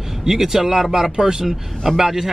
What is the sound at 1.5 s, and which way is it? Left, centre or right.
Speech, centre.